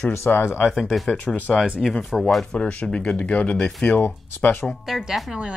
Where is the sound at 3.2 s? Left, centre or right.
Left.